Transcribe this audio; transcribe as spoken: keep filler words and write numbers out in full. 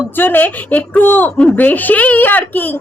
লোকজনে একটু বেশিই আর কি।